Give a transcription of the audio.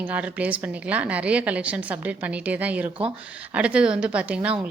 நீங்கள் order place பண்ணிக்கலாம். நிறைய கலெக்ஷன்ஸ் அப்டேட் பண்ணிகிட்டே தான் இருக்கும். அடுத்தது வந்து பார்த்திங்கன்னா உங்களுக்கு.